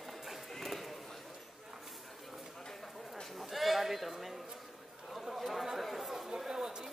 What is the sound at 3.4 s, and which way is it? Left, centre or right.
Sheep, centre.